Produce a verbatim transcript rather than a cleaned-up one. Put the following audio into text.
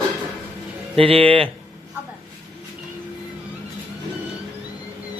ดี เอาแบบ